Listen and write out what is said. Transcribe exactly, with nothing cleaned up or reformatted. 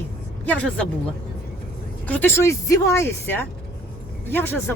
Я вже забула. Кажу: "Ти що, іздіваєшся? Я вже забула".